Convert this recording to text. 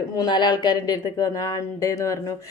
മൂന്നാല് ആൾക്കാർ എൻ്റെ അടുത്തേക്ക് വന്നു, ആ ഉണ്ട് എന്ന് പറഞ്ഞു.